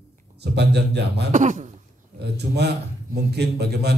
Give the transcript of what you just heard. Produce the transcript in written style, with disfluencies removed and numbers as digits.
Sepanjang zaman, cuma mungkin bagaimana.